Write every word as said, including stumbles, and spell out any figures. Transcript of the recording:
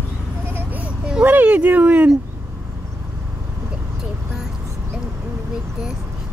What are you doing? The bus and with this.